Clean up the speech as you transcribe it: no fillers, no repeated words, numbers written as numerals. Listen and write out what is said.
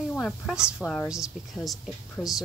You want to press flowers is because it preserves.